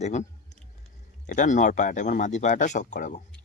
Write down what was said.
দেখুন এটা নর পায়রাটা, এবার মাদি পায়রাটা শখ করাবো।